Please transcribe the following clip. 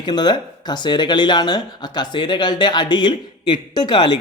ഇരിക്കുന്നത് കസേരകളിലാണ്. ആ കസേരകളുടെ അടിയിൽ 8 കാലികൾ.